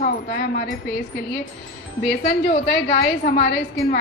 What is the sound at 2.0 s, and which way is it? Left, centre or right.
A woman's voice, left.